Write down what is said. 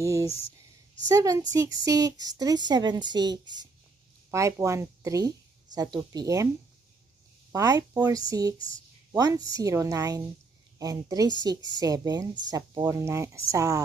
Is 766 376 513 sa 2 p.m., 546 109 and 367 sa 4 9, sa.